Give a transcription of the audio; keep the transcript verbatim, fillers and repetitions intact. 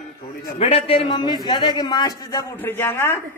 बेटा तेरी मम्मी से कह दे कि मास्टर जब उठ जाएगा।